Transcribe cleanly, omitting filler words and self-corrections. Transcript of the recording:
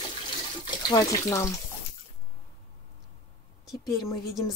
Хватит нам. Теперь мы видим.